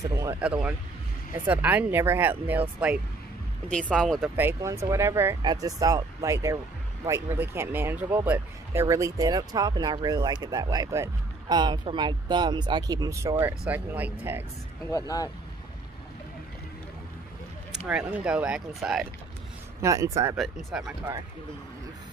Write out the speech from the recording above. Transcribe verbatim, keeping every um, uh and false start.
To the one, other one. Except I never had nails like these long with the fake ones or whatever. I just thought like they're like really can't manageable, but they're really thin up top, and I really like it that way. But um, for my thumbs, I keep them short so I can like text and whatnot. All right, let me go back inside. Not inside, but inside my car. Leave.